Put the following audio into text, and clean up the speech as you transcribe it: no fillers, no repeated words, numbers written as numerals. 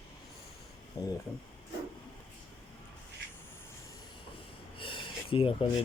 এই দেখেন কি আকারে।